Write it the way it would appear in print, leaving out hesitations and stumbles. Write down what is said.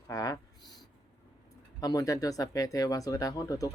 dukkhā pamuñcantu. Sabbe devā sukhitā hontu.